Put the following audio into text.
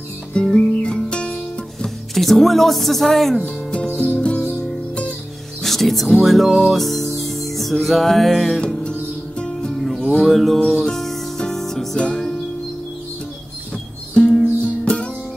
Stets ruhelos zu sein. Stets ruhelos zu sein. Ruhelos zu sein.